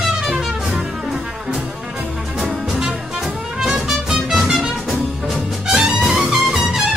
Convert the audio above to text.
(no speech)